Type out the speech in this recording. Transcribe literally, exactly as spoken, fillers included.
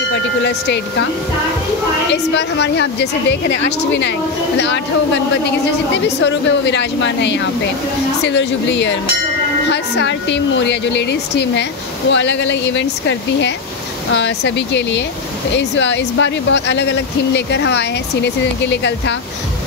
Particular state का। इस बार हमारे यहाँ आप जैसे देख रहे हैं अष्टविनायक, मतलब आठों गणपति के जो जितने भी स्वरूप है वो विराजमान है यहाँ पे silver jubilee year में। हर साल टीम मोरिया जो लेडीज़ टीम है वो अलग अलग इवेंट्स करती है आ, सभी के लिए। तो इस इस बार भी बहुत अलग अलग थीम लेकर हम आए हैं। सीनियर सिटीजन के लिए कल था।